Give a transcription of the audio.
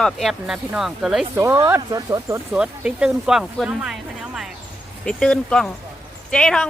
อบแอบนะพี่น้องก็เลยสดสดสดสดสดไปตื่นกล้องเพิ่น ใหม่ข้าวเหนียวใหม่ ไปตื่นกล้อง เจ๊ทอง